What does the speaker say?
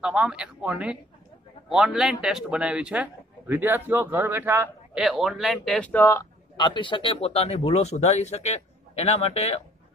તમામ એકમોની online test બનાવી છે. વિદ્યાર્થીઓ ઘર બેઠા એ ઓનલાઈન ટેસ્ટ આપી શકે, પોતાની ભૂલો સુધારી શકે, એના માટે.